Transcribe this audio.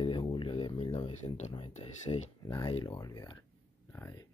De julio de 1996, nadie lo va a olvidar. Nadie.